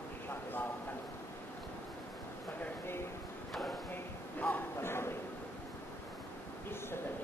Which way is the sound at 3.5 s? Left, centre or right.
Centre.